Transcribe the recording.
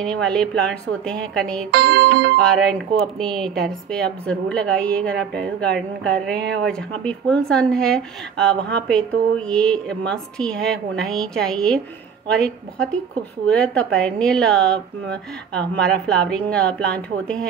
देने वाले प्लांट्स होते हैं कनेर के, और इनको अपनी टेरेस पे आप ज़रूर लगाइए अगर आप टेरेस गार्डन कर रहे हैं। और जहाँ भी फुल सन है वहाँ पे तो ये मस्ट ही है, होना ही चाहिए। और एक बहुत ही खूबसूरत पेरेनियल हमारा फ्लावरिंग प्लांट होते हैं।